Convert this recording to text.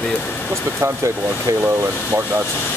What's the timetable on Kalo and Mark Dodson?